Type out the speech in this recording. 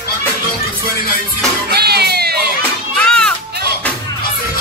Back to 2019.